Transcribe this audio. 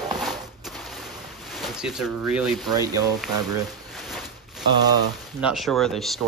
You can see it's a really bright yellow fabric. Not sure where they store.